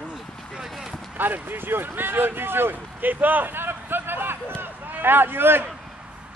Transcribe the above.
Adam, use Ewan, use Ewan, use Ewan. Keeper! Out, Ewan!